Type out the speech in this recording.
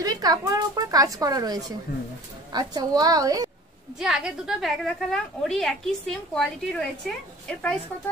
কাপড়ের উপর কাজ করা রয়েছে। আচ্ছা, ওয়াও, যে আগে দুটো ব্যাগ দেখালাম ওরই একই সেম কোয়ালিটি রয়েছে। এর প্রাইস কত?